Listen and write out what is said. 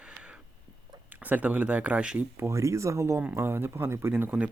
Сельта виглядає краще і по грі загалом. Непоганий поєдинок вони.